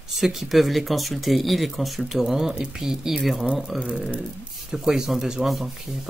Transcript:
Ceux qui peuvent les consulter, ils les consulteront et puis ils verront de quoi ils ont besoin. Donc il n'y a pas